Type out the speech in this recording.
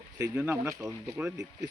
সেই জন্য আমরা তদন্ত করে দেখতে।